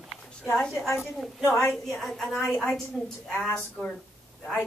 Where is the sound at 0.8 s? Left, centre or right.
Left.